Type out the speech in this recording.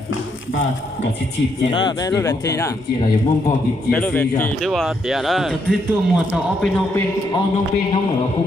Ba cái chi chi. Đó, bé lúc về thì nè. Chia là dùng mông bò cái chia. Bé lúc về thì tôi qua tiền đó. Cho thứ tôi mua tao ở bên nó bên ở nó bên nó là.